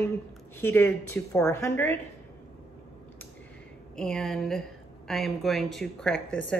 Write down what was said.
Heated to 400. And I am going to crack this